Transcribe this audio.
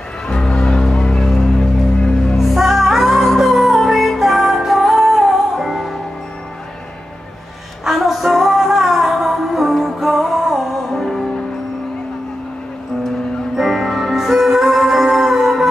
さあ飛び立とう、あの空の向こう。